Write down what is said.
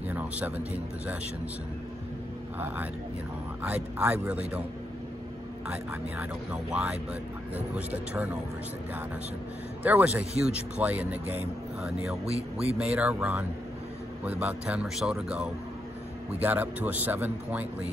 17 possessions, and I really don't. I mean, I don't know why, but it was the turnovers that got us. And there was a huge play in the game, Neil. We made our run with about 10 or so to go. We got up to a 7-point lead.